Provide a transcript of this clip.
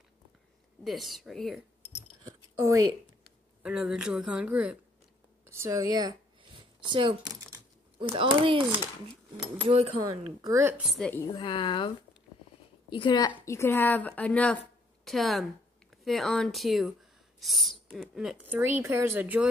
This right here. Oh wait, another Joy-Con grip. So yeah. So with all these Joy-Con grips that you have, you could have enough to fit onto three pairs of Joy.